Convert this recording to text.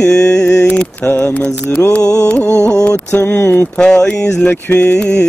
تامەزرۆتم پاییز لەکوێی.